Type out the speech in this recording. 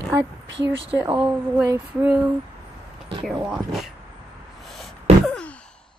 I pierced it all the way through. Here, watch.